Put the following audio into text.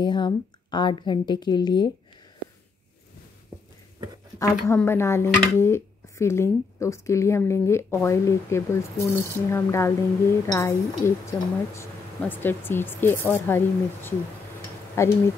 हम 8 घंटे के लिए। अब हम बना लेंगे फिलिंग। तो उसके लिए हम लेंगे ऑयल 1 टेबलस्पून, उसमें हम डाल देंगे राई 1 चम्मच मस्टर्ड सीड्स के और हरी मिर्ची।